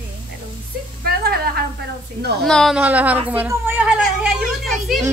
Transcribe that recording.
Peloncito. Pero no se lo dejaron peloncito. No. No, no se lo dejaron comer. Así como yo se lo dejé a Junior, sí.